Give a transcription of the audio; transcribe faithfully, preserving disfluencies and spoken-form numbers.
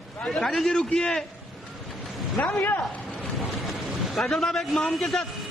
काजल जी रुकिए। मैम ये काजल मैम एक मॉम के साथ।